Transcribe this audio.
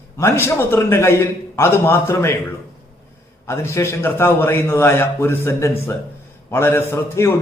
മനുഷ്യപുത്രന്റെ കയ്യിൽ അത് മാത്രമേ ഉള്ളൂ. അതിനുശേഷം കർത്താവ് പറയുന്നതായ ഒരു സെന്റൻസ് വളരെ ശ്രദ്ധയോട്.